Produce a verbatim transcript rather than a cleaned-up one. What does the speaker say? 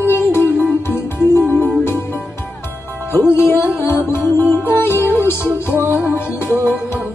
女朋友，讨厌问我忧伤欢喜。